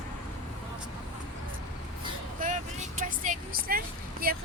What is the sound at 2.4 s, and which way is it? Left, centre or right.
Vehicle, right.